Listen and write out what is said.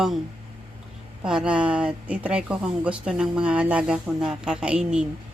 Para itry ko kung gusto ng mga alaga ko na kakainin.